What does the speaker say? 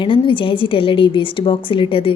വേണമെന്ന് വിചാരിച്ചിട്ടല്ലടി വേസ്റ്റ് ബോക്സിലിട്ടത്.